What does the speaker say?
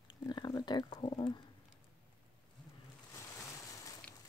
No, but they're cool.